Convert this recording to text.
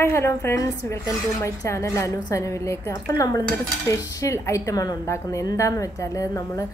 Hi hello friends, welcome to my channel Anu സനുവിലേക്ക്. അപ്പം നമ്മളിന്നൊരു special ഐറ്റമാണ് ഉണ്ടാക്കുന്നത്. എന്താണെന്ന് വെച്ചാൽ നമ്മൾ